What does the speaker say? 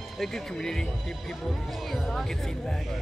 A good community, people, good feedback.